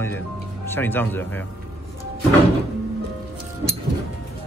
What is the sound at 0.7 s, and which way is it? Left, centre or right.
Speech, centre.